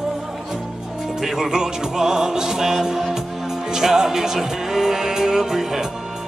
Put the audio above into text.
People, don't you understand? The child needs a helping hand.